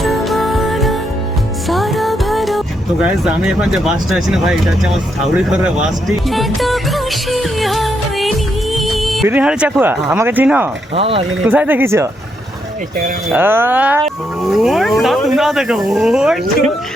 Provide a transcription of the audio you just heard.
তো গাইস, আমি এখন যে বাসটা আছি না ভাই, এটা হচ্ছে আমার সাউরি ঘরের বাসটি। বিরিহাড়ি চাকুয়া, আমাকে চিনো? কোথায় দেখিছ? তোমরাও দেখো।